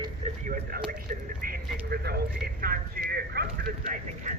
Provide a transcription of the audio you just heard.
The US election pending result. It's time to cross to the States and catch